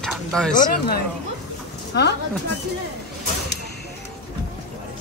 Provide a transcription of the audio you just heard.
ঠান্ডা হয়েছে। হ্যাঁ।